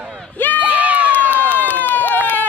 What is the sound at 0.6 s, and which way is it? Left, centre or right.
Run, right.